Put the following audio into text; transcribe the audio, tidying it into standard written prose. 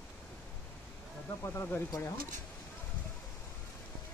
બધા પતરા કરી પડ્યા હો.